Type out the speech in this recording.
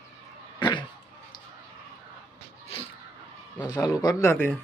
ચાલુ કરી દા તે.